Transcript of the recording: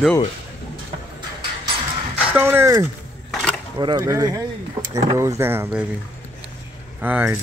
Do it. Stoney! What up, baby? Hey, hey. It goes down, baby. All right.